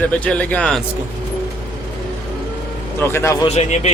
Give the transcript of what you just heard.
Będzie elegancko. Trochę nawożenie.